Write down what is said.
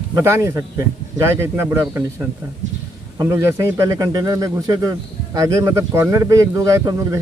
बता नहीं सकते, गाय का इतना बुरा कंडीशन था। हम लोग जैसे ही पहले कंटेनर में घुसे तो आगे मतलब कॉर्नर पे एक दो गाय तो हम लोग देखे।